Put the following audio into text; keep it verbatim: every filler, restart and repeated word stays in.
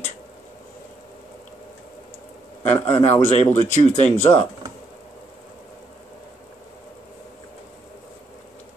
And, and I was able to chew things up.